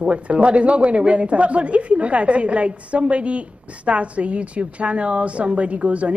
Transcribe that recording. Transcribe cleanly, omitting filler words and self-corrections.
Worked a lot. But it's not going away anytime soon. But if you look at it, like somebody starts a YouTube channel, somebody goes on